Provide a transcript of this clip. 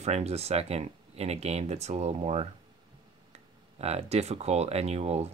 frames a second in a game that's a little more difficult, and you will